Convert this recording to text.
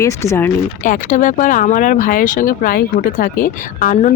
Best journey. একটা ব্যাপার আমার আর ভাইয়ের সঙ্গে প্রায় ঘটে থাকে, আননোন।